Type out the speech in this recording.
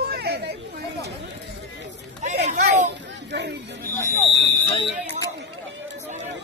They playing. Okay, great. Great.